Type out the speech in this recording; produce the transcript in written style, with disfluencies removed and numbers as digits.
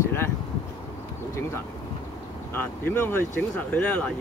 時咧冇整實。嗱，點樣去整實佢咧？嗱。